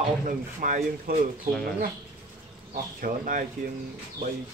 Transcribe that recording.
នៅខ្មែរយើងធ្វើធុងហ្នឹងណាអស់ច្រើនដែរជាង3។